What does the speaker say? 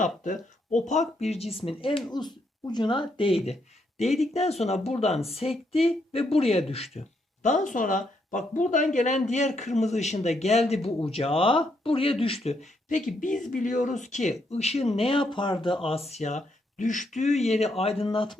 Yaptı? Opak bir cismin en ucuna değdi. Değdikten sonra buradan sekti ve buraya düştü. Daha sonra bak buradan gelen diğer kırmızı ışın da geldi bu uca, buraya düştü. Peki biz biliyoruz ki ışın ne yapardı Asya? Düştüğü yeri aydınlatmak.